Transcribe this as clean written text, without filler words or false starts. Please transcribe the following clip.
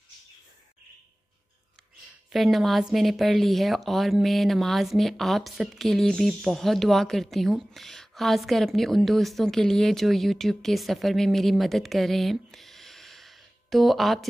Friend, नमाज़ मैंने पढ़ ली है और मैं नमाज़ में आप सबके लिए भी बहुत दुआ करती हूँ, ख़ासकर अपने उन दोस्तों के लिए जो यूट्यूब के सफ़र में मेरी मदद कर रहे हैं। तो आप।